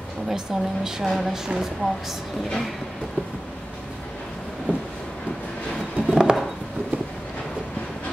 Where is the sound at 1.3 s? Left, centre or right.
Centre.